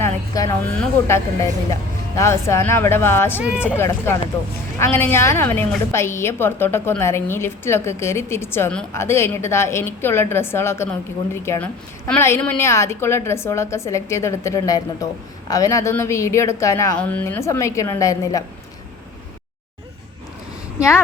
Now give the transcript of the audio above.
നിൽക്കാനോ ഒന്നും കൂട്ടാക്കുണ്ടായിരുന്നില്ല. അവസാനം അവിടെ വാശി പിടിച്ച് കിടക്കാണ് കേട്ടോ. അങ്ങനെ ഞാൻ അവനെയും കൊണ്ട് പയ്യെ പുറത്തോട്ടൊക്കെ ഒന്ന് ഇറങ്ങി ലിഫ്റ്റിലൊക്കെ കയറി തിരിച്ചു വന്നു. അത് കഴിഞ്ഞിട്ട് ദാ എനിക്കുള്ള ഡ്രസ്സുകളൊക്കെ നോക്കിക്കൊണ്ടിരിക്കുകയാണ്. നമ്മൾ അതിന് മുന്നേ ആദ്യക്കുള്ള ഡ്രസ്സുകളൊക്കെ സെലക്ട് ചെയ്തെടുത്തിട്ടുണ്ടായിരുന്നു കേട്ടോ. അവൻ അതൊന്ന് വീഡിയോ എടുക്കാനാ ഒന്നിനും സമ്മതിക്കണുണ്ടായിരുന്നില്ല. ഞാൻ.